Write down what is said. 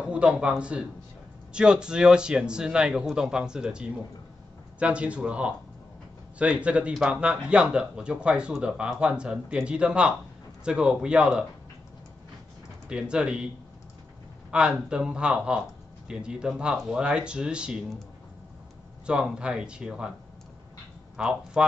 互动方式，就只有显示那一个互动方式的积木，这样清楚了哈。所以这个地方那一样的，我就快速的把它换成点击灯泡，这个我不要了，点这里按灯泡哈，点击灯泡，我来执行状态切换。好，发。